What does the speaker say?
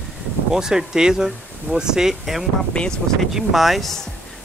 Com certeza você é uma benção, você é demais.